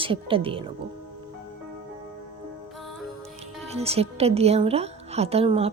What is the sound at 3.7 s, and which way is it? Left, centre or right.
Speech, centre.